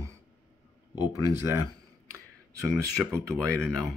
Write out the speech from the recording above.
Openings there. So I'm going to strip out the wiring now.